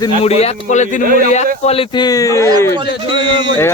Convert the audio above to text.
মুড়ি, এক পলিথিন মুড়ি, এক পলিথিন।